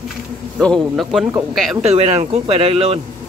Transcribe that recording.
Đồ nó quấn cọng kẽm từ bên Hàn Quốc về đây luôn.